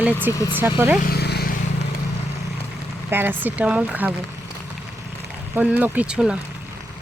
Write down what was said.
চিকিৎসা করে প্যারাসিটামল খাবো, অন্য কিছু না।